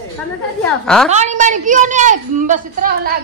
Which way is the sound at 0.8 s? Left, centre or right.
Centre.